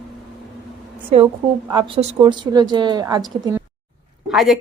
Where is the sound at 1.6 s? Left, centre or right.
Centre.